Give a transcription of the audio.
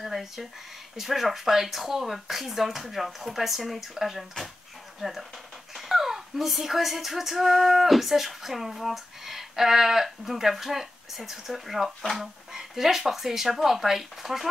D'habitude. Et je sais pas, genre je parlais trop prise dans le truc, genre trop passionnée et tout. Ah, j'aime trop. J'adore. Oh, mais c'est quoi cette photo? Ça, je couperai mon ventre. Donc la prochaine, cette photo, genre, oh non. Déjà, je portais les chapeaux en paille. Franchement,